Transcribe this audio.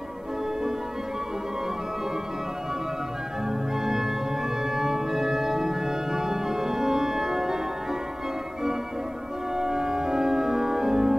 (no speech)